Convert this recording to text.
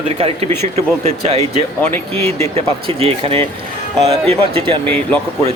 আপনাদেরকে আরেকটি বিষয় একটু বলতে চাই যে অনেকেই দেখতে পাচ্ছি যে এখানে এবার যেটি আমি লক্ষ্য করে।